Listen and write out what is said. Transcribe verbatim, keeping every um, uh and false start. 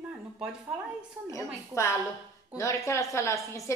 Não pode falar isso não, Eu mãe. falo. Na hora que elas falam assim, você